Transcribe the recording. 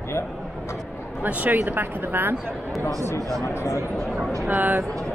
Yeah. I'll show you the back of the van.